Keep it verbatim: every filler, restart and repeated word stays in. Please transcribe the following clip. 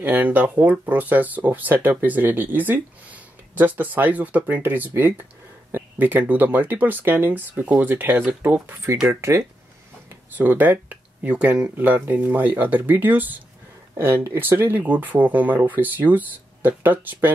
And the whole process of setup is really easy. Just the size of the printer is big. We can do the multiple scannings because it has a top feeder tray, so that you can learn in my other videos. And it's really good for home or office use. The touch pen.